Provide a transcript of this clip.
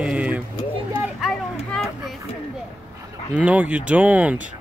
I don't have this and this. No, you don't.